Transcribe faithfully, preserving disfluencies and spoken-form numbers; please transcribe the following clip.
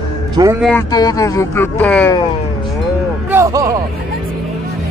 정말 떠도 좋겠다.